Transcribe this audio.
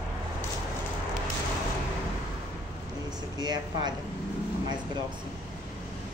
Isso aqui é a palha, a mais grossa.